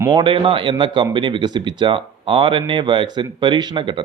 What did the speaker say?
Moderna എന്ന company വികസിപ്പിച്ച RNA vaccine പരീക്ഷണഘട്ടത്തിൽ.